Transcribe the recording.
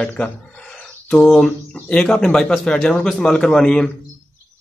का। तो एक आपने बाईपास फैट जानवर को इस्तेमाल करवानी है।